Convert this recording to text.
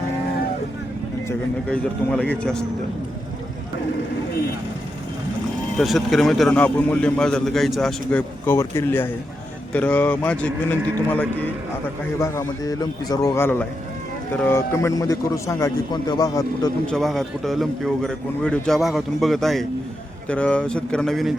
त्यांच्याकडनं काही जर तुम्हाला घ्यायची असेल तर. तर शेतकरी मित्रांनो, आपण मूल्य बाजारात गाईचा अशी गाय कवर केलेली आहे. तर माझी एक विनंती तुम्हाला की आता काही भागामध्ये लंपीचा रोग आलेला आहे, तर कमेंटमध्ये करून सांगा की कोणत्या भागात कुठं, तुमच्या भागात कुठं लंपी वगैरे, कोण व्हिडिओ ज्या भागातून बघत आहे, तर शेतकऱ्यांना विनंती.